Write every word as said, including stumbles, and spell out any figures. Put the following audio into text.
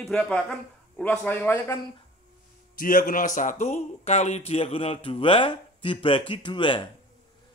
Berapa? Kan luas layang-layang kan diagonal satu kali diagonal dua dibagi dua.